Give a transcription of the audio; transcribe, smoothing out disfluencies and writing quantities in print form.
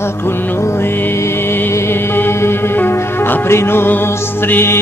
Con noi, apri i nostri.